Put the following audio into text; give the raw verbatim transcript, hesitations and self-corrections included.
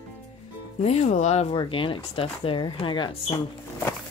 And they have a lot of organic stuff there. I got some.